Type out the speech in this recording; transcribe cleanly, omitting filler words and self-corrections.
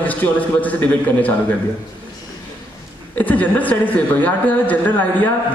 History honours के बच्चे से डिबेट करने चालू कर दिया। It's a general studies paper, you have to have a general idea.